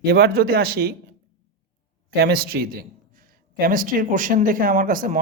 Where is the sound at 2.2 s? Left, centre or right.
Right.